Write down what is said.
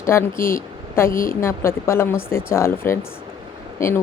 కష్టానికి తగిన ప్రతిఫలం వస్తే చాలు ఫ్రెండ్స్. నేను.